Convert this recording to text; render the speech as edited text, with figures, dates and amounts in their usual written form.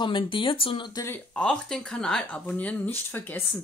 Kommentiert und natürlich auch den Kanal abonnieren, nicht vergessen.